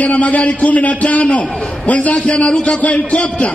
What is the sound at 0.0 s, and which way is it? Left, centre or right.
A man's voice, left.